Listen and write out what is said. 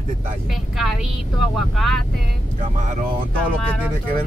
Detalle. Pescadito, aguacate, camarón, todo lo que tiene que ver.